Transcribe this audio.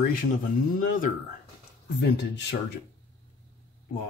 Of another vintage Sargent.